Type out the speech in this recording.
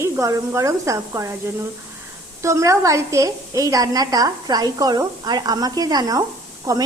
গরম গরম সার্ভ করার জন্য। তোমরাও বাড়িতে এই রান্নাটা ট্রাই করো আর আমাকে জানাও কমেন্ট।